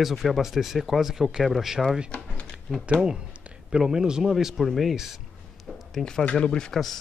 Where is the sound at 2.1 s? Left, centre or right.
Left.